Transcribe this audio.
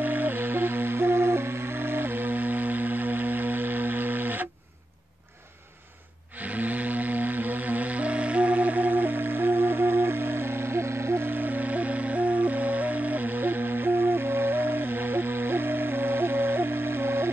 (no speech)